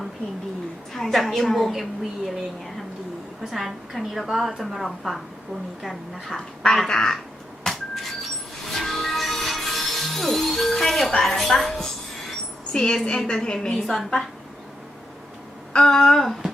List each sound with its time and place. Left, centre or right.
0.9 s a woman's voice: centre
6.8 s a woman's voice: centre
7.6 s music: centre
11.2 s a sound: centre
13.1 s a woman's voice: centre
13.8 s a woman's voice: centre
15.7 s a woman's voice: centre